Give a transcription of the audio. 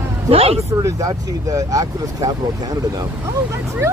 So Nice. Abbotsford is actually the activist capital of Canada now. Oh, that's really?